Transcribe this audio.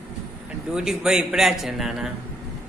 డ్యూటీకి పోయి ఇప్పుడే వచ్చింది నాన్న.